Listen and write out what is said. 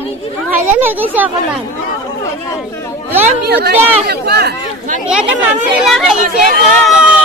Viral হৈ গৈছে অকণমান। ইয়াৰ মুদ্ৰা, ইয়াতে মানুহবিলাক আহিছে।